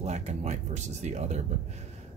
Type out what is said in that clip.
Black and white versus the other, but